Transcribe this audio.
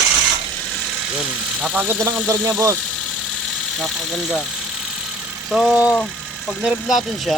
Yun. Napakaganda ng andar niya, boss. Napakaganda. So, pag nirev natin siya,